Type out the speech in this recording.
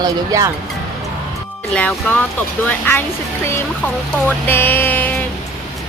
อร่อยทุกอย่าง เสร็จแล้วก็ตบด้วยไอศครีมของโปรดเด็ก